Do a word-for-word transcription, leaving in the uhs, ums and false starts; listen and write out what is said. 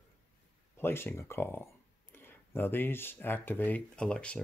Placing a call. Now these activate Alexa.